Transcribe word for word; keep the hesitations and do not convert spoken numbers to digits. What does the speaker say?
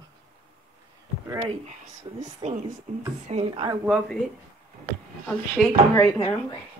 Right, so this thing is insane. I love it. I'm shaking right now.